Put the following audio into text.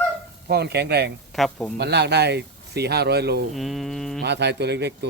เพราะมันแข็งแรง ครับผม มันลากได้400-500 โล อืม ม้าไทยตัวเล็กๆตัว